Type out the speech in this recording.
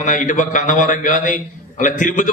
ఇటుపక్క అన్నవరం కానీ, అలా తిరుపతి.